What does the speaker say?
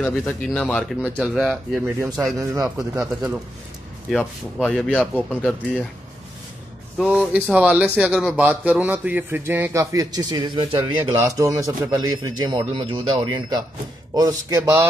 अभी तक इतना मार्केट में चल रहा है। ये मीडियम साइज़ में भी मैं आपको दिखाता चलूँ, ये भी आपको ओपन कर दी है। तो इस हवाले से अगर मैं बात करूँ ना तो ये फ्रिजें काफ़ी अच्छी सीरीज़ में चल रही हैं। ग्लास डोर में सबसे पहले ये फ्रिजें मॉडल मौजूद है ओरिएंट का, और उसके बाद।